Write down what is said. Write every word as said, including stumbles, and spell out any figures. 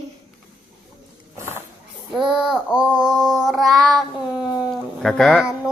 Seorang Kakak.